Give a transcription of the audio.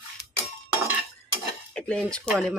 ఇట్లా ఎంచుకోవాలి.